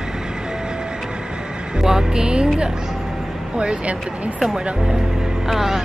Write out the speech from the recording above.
Walking, where's Anthony? Somewhere down there.